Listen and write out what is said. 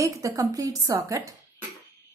Make the complete circuit.